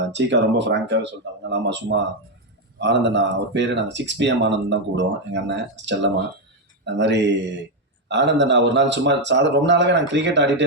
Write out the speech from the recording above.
சீக்கா ரொம்ப ஃப்ராங்காகவே சொல்லிட்டாங்க. ஆமாம், சும்மா ஆனந்தண்ணா, அவர் பேர் நாங்கள் 6 PM Anand தான் கூப்பிடுவோம், எங்கள் அண்ணன் செல்லம்மா. அது மாதிரி ஆனந்தண்ணா ஒரு நாள் சும்மா ரொம்ப நாளாகவே நாங்கள் கிரிக்கெட் ஆடிட்டே.